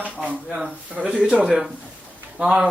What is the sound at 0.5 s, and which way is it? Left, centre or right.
Speech, right.